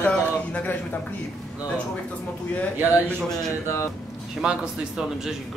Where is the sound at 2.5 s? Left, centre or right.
Centre.